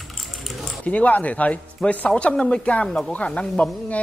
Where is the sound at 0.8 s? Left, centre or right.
Left.